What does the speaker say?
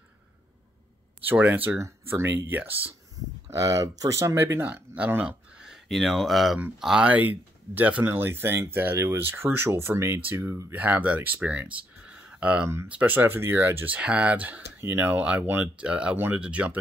Short answer for me, yes. For some, maybe not. I don't know. You know, I definitely think that it was crucial for me to have that experience, especially after the year I just had. You know, I wanted to jump